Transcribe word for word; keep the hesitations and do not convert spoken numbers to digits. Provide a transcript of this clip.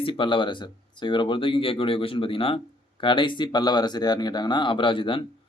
பல்லவரசர். So இவரை பொறுத்த வரைக்கும் கேட்கக்கூடிய கொஷின் பார்த்தீங்கன்னா, கடைசி பல்லவரசர் யாருன்னு கேட்டாங்கன்னா அபராஜிதன்.